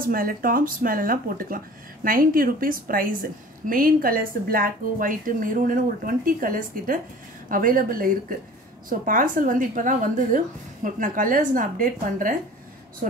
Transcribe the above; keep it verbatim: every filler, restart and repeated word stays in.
மேலே டாப்ஸ் மேலெல்லாம் போட்டுக்கலாம். Ninety rupees price. Main colours black, white, மெரூன்னு ஒரு டுவெண்ட்டி கலர்ஸ் கிட்ட அவைலபிள் இருக்குது. ஸோ பார்சல் வந்து இப்போ தான் வந்தது. உங்களுக்கு நான் கலர்ஸ் நான் அப்டேட் பண்ணுறேன். ஸோ.